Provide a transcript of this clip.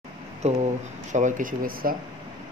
তো সবাইকে শুভেচ্ছা।